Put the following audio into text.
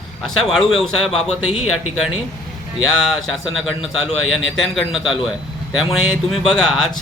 अशा वाळू व्यवसायाबाबतही या ठिकाणी या शासनाकडनं चालू आहे, या नेत्यांकडनं चालू आहे. त्यामुळे तुम्ही बघा आज.